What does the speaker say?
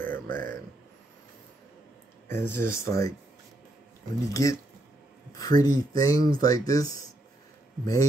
Man. And it's just like, when you get pretty things like this made.